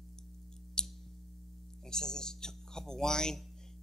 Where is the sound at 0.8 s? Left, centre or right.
Left.